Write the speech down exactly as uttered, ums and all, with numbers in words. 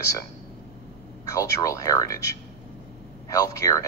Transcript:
Cultural heritage, healthcare.